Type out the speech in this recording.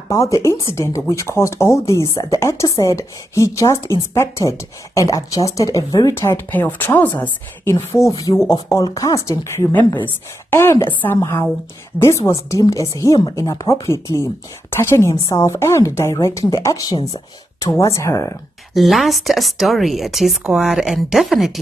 About the incident which caused all this, the actor said he just inspected and adjusted a very tight pair of trousers in full view of all cast and crew members, and somehow this was deemed as him inappropriately touching himself and directing the actions towards her. Last story, T-Squad, and definitely.